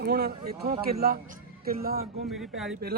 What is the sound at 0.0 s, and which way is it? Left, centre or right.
Speech, right.